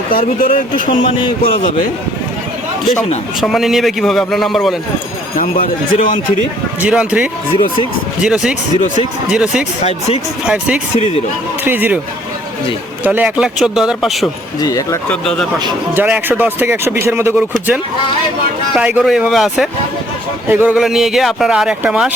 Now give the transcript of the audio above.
তার ভিতরে একটু সম্মানী করা যাবে, বেশি না। সম্মানে নেবে কিভাবে? আপনার নাম্বার বলেন। Number 013 013 06 06 06 06 56 56 30। 30। জি। তাহলে 1,14,500। জি, 1,14,500। যারা 110 থেকে 120-এর মধ্যে গরু খুঁজছেন, প্রায় গরু এভাবে আছে। এই গরুগুলো নিয়ে গিয়ে আপনারা আর একটা মাস।